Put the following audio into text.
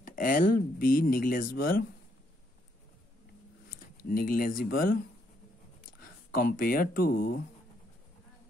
L be negligible compare to।